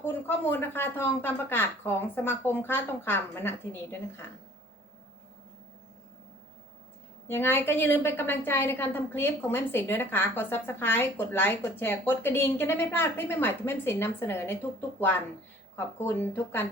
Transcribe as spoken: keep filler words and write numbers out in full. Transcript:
คุณข้อมูลราคาทองตามประกาศของสมาคมค้าทองคำมาณที่นี้ด้วยนะคะ ยังไงก็อย่าลืมเป็นกำลังใจในการทำคลิปของแม่มสินด้วยนะคะ กด subscribe กดไลค์ กดแชร์ กดกระดิ่งจะได้ไม่พลาดคลิปใหม่ๆที่แม่มสินนำเสนอในทุกๆวัน ขอบคุณทุกการ